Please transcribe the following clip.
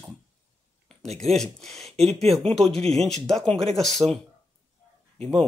Na igreja, ele pergunta ao dirigente da congregação: irmão,